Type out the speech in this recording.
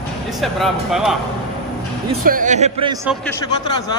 Isso é brabo, pai, lá. Isso é repreensão porque chegou atrasado.